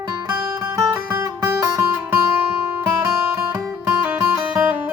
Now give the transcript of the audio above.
(no speech)